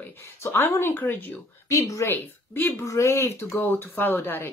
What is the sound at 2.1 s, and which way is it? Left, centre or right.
Speech, left.